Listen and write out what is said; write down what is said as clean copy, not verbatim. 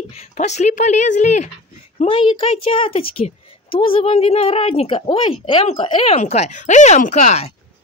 Пошли, полезли, мои котяточки. Тоже вам виноградника. Ой, Эмка, Эмка, Эмка!